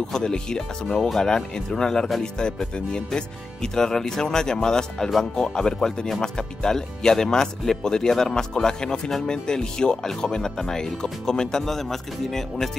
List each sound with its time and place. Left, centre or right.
0.1 s speech: centre